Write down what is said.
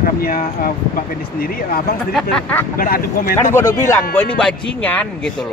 Instagramnya Pak Fendi sendiri, abang sendiri beradu komentar. Kan gue udah bilang, gue ini bajingan gitu loh.